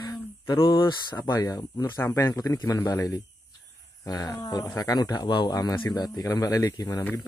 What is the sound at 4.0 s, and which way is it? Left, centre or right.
Speech, left.